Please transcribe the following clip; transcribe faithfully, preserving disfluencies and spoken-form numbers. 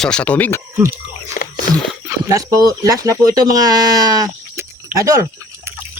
Sa tubig. Last po, last na po ito mga idol.